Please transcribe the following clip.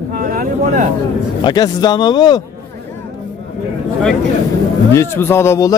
Aka, sizdanmi bu? Nechi pul savdo bo'ldi?